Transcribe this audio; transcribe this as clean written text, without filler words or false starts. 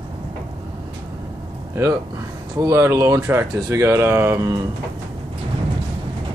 Yep, full load of lawn tractors. We got